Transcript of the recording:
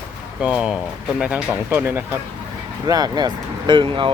ก็ต้นไม้ทั้งสองต้นเนี่ยนะครับ รากเนี่ยดึงเอา